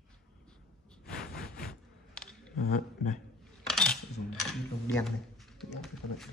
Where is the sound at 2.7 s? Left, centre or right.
Left.